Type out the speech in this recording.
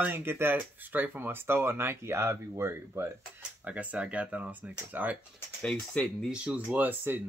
I didn't get that straight from a store or Nike, I'd be worried. But like I said, I got that on Sneakers. All right, they sitting. These shoes was sitting.